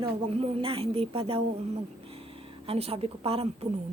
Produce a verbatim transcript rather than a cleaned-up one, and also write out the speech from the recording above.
Wag muna, hindi pa daw mag, ano sabi ko, parang puno.